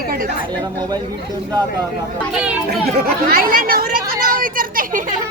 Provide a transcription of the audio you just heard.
Mobile gift. आईला नवऱ्याचं नाव विचारते.